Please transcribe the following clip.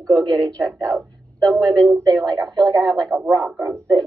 Go get it checked out. Some women say, like, I feel like I have like a rock or I'm sitting.